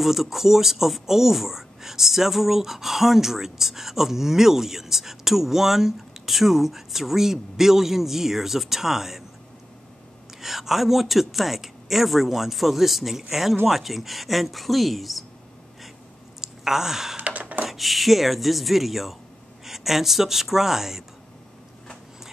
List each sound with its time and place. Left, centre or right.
0.0 s speech: centre
10.4 s a man's voice: centre
16.3 s sigh: centre
17.2 s a sound: right
17.6 s a man's voice: centre